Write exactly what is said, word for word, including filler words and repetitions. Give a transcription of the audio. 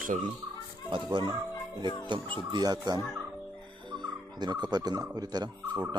പ്രഷറിനും അതുപോലെ രക്തം ശുദ്ധിയാക്കാനും അതിനൊക്കെ പറ്റുന്ന ഒരു തരം ഫ്രൂട്ടാണ്.